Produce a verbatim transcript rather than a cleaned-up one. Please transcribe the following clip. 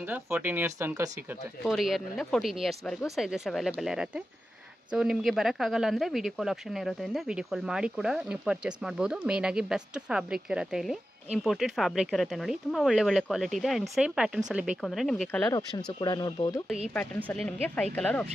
Fourteen years ತನಕ ಸಿಗುತ್ತೆ. Four ಇಯರ್ನಿಂದ fourteen ಇಯರ್ಸ್ವರೆಗೂ sizes available ಇರುತ್ತೆ. ಸೊ ನಿಮಗೆ ಬರೋಕ್ಕಾಗಲ್ಲ ಅಂದರೆ video call option ಇರೋದ್ರಿಂದ ವಿಡಿಯೋ ಕಾಲ್ ಮಾಡಿ ಕೂಡ ನೀವು ಪರ್ಚೇಸ್ ಮಾಡ್ಬೋದು. ಮೇಯ್ನಾಗಿ ಬೆಸ್ಟ್ ಫ್ಯಾಬ್ರಿಕ್ ಇರುತ್ತೆ ಇಲ್ಲಿ, ಇಂಪೋರ್ಟೆಡ್ ಫ್ಯಾಬ್ರಿಕ್ ಇರುತ್ತೆ ನೋಡಿ. ತುಂಬ ಒಳ್ಳೆ ಒಳ್ಳೆ ಕ್ವಾಲಿಟಿ ಇದೆ. ಆ್ಯಂಡ್ ಸೇಮ್ ಪ್ಯಾಟರ್ನ್ಸಲ್ಲಿ ಬೇಕು ಅಂದರೆ ನಿಮಗೆ ಕಲರ್ ಆಪ್ಷನ್ಸು ಕೂಡ ನೋಡ್ಬೋದು. ಈ ಪ್ಯಾಟರ್ನ್ಸಲ್ಲಿ ನಿಮಗೆ five colour option.